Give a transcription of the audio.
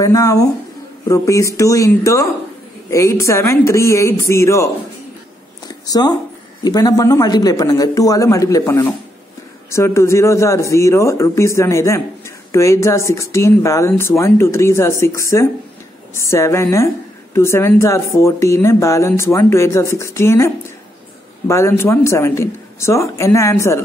என்ன ஆகும்? Rupees 2 into 87380. So இப்போ என்ன பண்ணணும்? மல்டிப்ளை பண்ணுங்க. 2 ஆல மல்டிப்ளை பண்ணணும். So 2 zeros are 0, rupees தானே இது. 2 8 are 16, balance 1, 2 3 are 6, 7, 2 7 are 14, balance 1, 2 8 are 16, balance 1, 17. So என்ன ஆன்சர்?